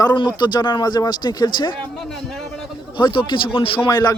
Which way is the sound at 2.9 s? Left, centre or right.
Left.